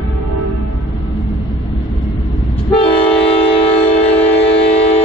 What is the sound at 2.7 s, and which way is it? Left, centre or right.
Train, centre.